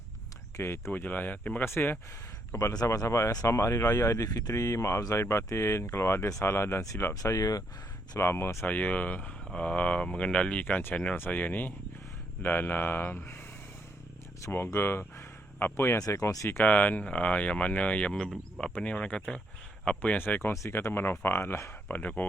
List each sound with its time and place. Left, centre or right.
0.6 s speech: left
1.6 s speech: left
2.5 s speech: left
7.1 s speech: left
8.2 s speech: left
8.6 s speech: left
14.4 s speech: left
16.0 s speech: left
16.6 s speech: left
20.5 s speech: left
21.8 s speech: left